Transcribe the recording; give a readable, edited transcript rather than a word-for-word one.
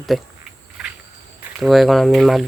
তো এখন আমি মাছ।